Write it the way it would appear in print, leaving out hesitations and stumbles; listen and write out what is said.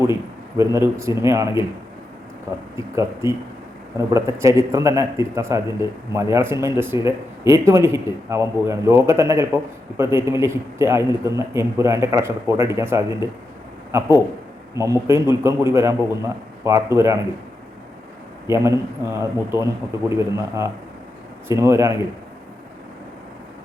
കൂടി വരുന്നൊരു സിനിമയാണെങ്കിൽ കത്തി കത്തി കാരണം ഇവിടുത്തെ ചരിത്രം തന്നെ തിരുത്താൻ സാധ്യതയുണ്ട്. മലയാള സിനിമ ഇൻഡസ്ട്രിയിലെ ഏറ്റവും വലിയ ഹിറ്റ് ആവാൻ പോവുകയാണ്. ലോകത്ത് തന്നെ ചിലപ്പോൾ ഇപ്പോഴത്തെ ഏറ്റവും വലിയ ഹിറ്റ് ആയി നിൽക്കുന്ന എമ്പുരാന്റെ കളക്ഷൻ റെക്കോർഡ് അടിക്കാൻ സാധ്യതയുണ്ട്. അപ്പോൾ മമ്മൂക്കയും ദുൽഖറും കൂടി വരാൻ പോകുന്ന പാർട്ട് വരികയാണെങ്കിൽ, യമനും മൂത്തോനും ഒക്കെ കൂടി വരുന്ന ആ സിനിമ വരികയാണെങ്കിൽ.